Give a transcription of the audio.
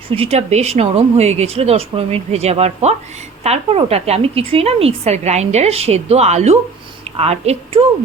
সুজিটা বেশ নরম হয়ে গেছিলো 10-15 মিনিট ভেজাবার পর। তারপর ওটাকে আমি কিছুই না, মিক্সার গ্রাইন্ডারে সেদ্ধ আলু আর একটু